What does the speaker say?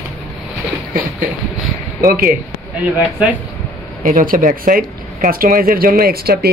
ওকে, এই যে back side, এটা হচ্ছে ব্যাক সাইড। কাস্টমাইজের জন্য এক্সট্রা।